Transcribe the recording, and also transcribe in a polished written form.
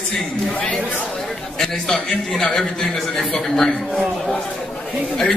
And they start emptying out everything that's in their fucking brain. Everything.